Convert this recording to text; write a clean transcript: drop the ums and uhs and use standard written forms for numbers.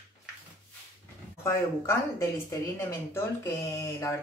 Enjuague bucal de Listerine Mentol, que la verdad.